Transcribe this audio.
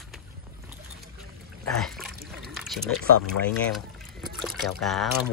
Đây, chiến lợi phẩm của anh em. Kèo cá.